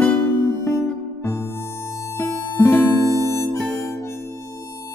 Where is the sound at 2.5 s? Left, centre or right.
Left.